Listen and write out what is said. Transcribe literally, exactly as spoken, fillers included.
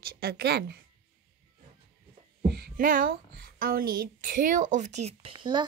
Again. Now I'll need two of these plus.